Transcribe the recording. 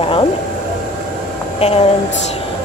Down and